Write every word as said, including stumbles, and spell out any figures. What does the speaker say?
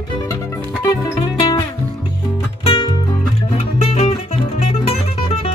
(no speech)